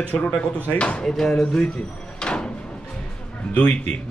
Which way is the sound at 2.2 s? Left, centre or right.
Left.